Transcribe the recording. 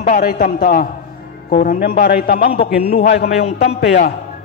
Member ei tam ta a. Kohran member ei tam ang bawkin nuhai khawm ei hung tam pei a.